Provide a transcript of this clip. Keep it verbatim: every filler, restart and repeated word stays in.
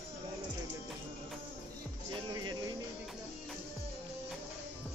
Yellow ले लेते हैं, येलो येलो ही नहीं दिख रहा।